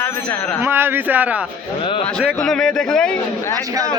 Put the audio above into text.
মায়াবী চেহারা, যে কোনো মেয়ে দেখলেই।